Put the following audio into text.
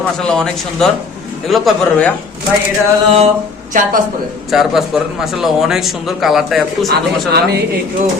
মাশাআল্লাহ অনেক সুন্দর। এগুলো কয় পরের ভাইয়া? ভাই এটা হলো 4-5 পরে। 4-5 পরের, মাশাআল্লাহ অনেক সুন্দর, কালারটা এত সুন্দর মাশাআল্লাহ। আমি একটু।